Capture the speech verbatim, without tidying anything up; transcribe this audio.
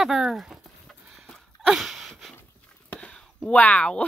Ever. Wow.